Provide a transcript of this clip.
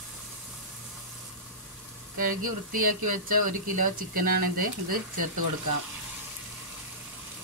കഴുകി വൃത്തിയാക്കി വെച്ച 1 കിലോ ചിക്കനാണിത്. ഇത് ചേർത്ത് കൊടുക്കാം.